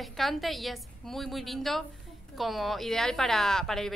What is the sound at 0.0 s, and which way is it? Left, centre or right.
A woman's voice, centre.